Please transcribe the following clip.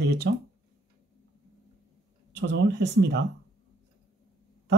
되겠죠? 조정을 했습니다.